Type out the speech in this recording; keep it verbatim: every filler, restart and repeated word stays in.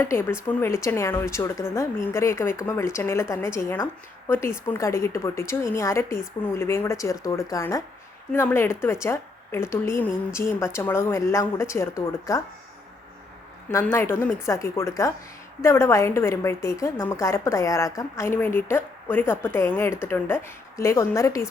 Table spoon വെളിച്ചെണ്ണയാണ് ഒഴിച്ചു കൊടുക്കുന്നത്. മീൻകറിയൊക്കെ വെക്കുമ്പോൾ വെളിച്ചെണ്ണയിൽ തന്നെ ചെയ്യണം. ഒരു ടീസ്പൂൺ കടുകിട്ട് പൊട്ടിച്ചു. ഇനി അര ടീസ്പൂൺ ഉലുവയും കൂടെ ചേർത്ത് കൊടുക്കുകയാണ്. ഇനി നമ്മൾ എടുത്തു വെച്ച വെളുത്തുള്ളിയും ഇഞ്ചിയും പച്ചമുളകും എല്ലാം കൂടെ ചേർത്ത് കൊടുക്കുക. നന്നായിട്ടൊന്ന് മിക്സാക്കി കൊടുക്കുക. ഇതവിടെ വഴണ്ട് വരുമ്പോഴത്തേക്ക് നമുക്ക് അരപ്പ് തയ്യാറാക്കാം. അതിന് വേണ്ടിയിട്ട് ഒരു കപ്പ് തേങ്ങ എടുത്തിട്ടുണ്ട്. ഇതിലേക്ക് ഒന്നര ടീസ്പൂൺ.